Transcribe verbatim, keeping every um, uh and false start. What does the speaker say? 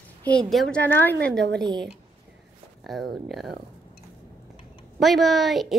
Hey, there was an island over here. Oh no. Bye bye.